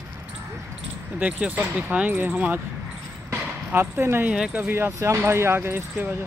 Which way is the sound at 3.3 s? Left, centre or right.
Right.